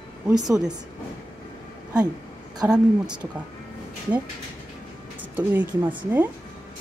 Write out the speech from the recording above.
美味しそうです。はい。辛み餅とかね。ちょっと上行きますね。